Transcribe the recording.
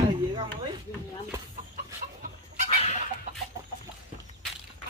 Llegamos, ¿eh? Llegamos.